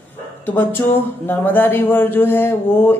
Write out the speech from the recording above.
तो बच्चों नर्मदा रिवर जो है वो